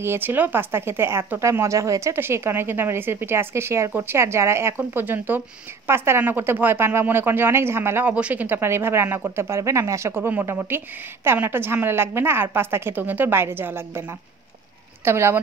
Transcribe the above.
গিয়েছিল। পাস্তা খেতে এতটা মজা হয়েছে, তো সেই কারণে কিন্তু আমি রেসিপিটি আজকে শেয়ার করছি। আর যারা এখন পর্যন্ত পাস্তা রান্না করতে ভয় পান বা মনে করেন যে অনেক ঝামেলা, অবশ্যই কিন্তু আপনারা এভাবে রান্না করতে পারবেন। আমি আশা করবো মোটামুটি তেমন একটা ঝামেলা লাগবে না, আর পাস্তা খেতেও কিন্তু বাইরে যাওয়া লাগবে না। তো আমি লবণ।